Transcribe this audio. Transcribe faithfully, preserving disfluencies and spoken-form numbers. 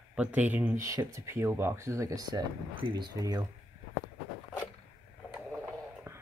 But they didn't ship to P O boxes, like I said in the previous video.